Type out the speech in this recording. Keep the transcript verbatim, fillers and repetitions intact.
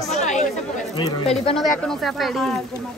Felipe no deja que uno sea feliz.